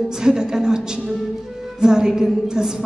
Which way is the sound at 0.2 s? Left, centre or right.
Centre.